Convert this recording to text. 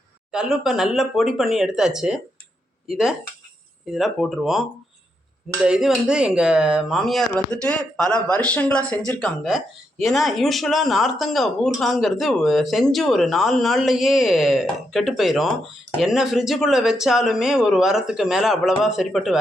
கல்லுப்பை நல்லா பொடி பண்ணி எடுத்தாச்சு. இதை இதில் போட்டுருவோம். இந்த இது வந்து எங்கள் மாமியார் வந்துட்டு பல வருஷங்களாக செஞ்சுருக்காங்க. ஏன்னா யூஸ்வலாக நார்த்தங்காய் ஊறுகாங்கிறது செஞ்சு ஒரு 4 நாள்லையே கெட்டு போயிடும். என்ன ஃப்ரிட்ஜுக்குள்ளே வச்சாலுமே ஒரு வாரத்துக்கு மேலே அவ்வளோவா சரிப்பட்டு.